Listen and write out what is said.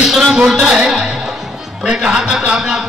इस तरह बोलता है, मैं कहा था कि आपने।